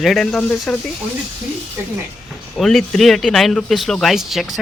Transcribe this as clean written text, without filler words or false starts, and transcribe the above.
Rate ఎంత ఉంది sir ఇది? ఓన్లీ 389. ఓన్లీ 389 రూపీస్లో గైస్ చెక్స్.